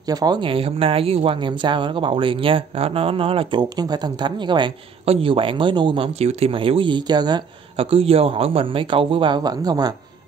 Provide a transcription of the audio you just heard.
Giao phối ngày hôm nay với qua ngày hôm sau nó có bầu liền nha. Đó, nó là chuột chứ không phải thần thánh nha các bạn. Có nhiều bạn mới nuôi mà không chịu tìm hiểu cái gì hết trơn á, rồi cứ vô hỏi mình mấy câu với ba vẫn không à.